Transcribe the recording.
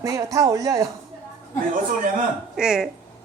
네, 다 올려요. 네, 어쩌냐면 예.